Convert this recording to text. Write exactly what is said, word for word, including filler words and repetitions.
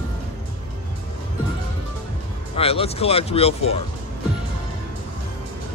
All right, let's collect reel four.